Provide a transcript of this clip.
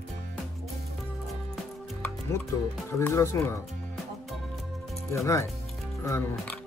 もっと食べづらそうな。いや、ない。